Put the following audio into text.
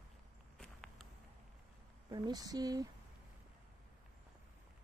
Permisi.